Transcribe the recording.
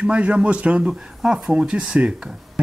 Mas já mostrando a fonte seca.